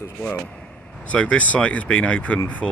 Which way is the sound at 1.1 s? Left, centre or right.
Left.